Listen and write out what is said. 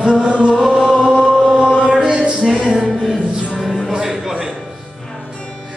The Lord is in this place. Go ahead, go ahead.